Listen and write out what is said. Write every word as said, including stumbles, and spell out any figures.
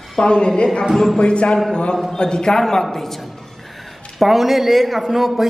पाउनेले आफ्नो पहिचानको हक अधिकार माग्दैछन्। पाउनेले आफ्नो।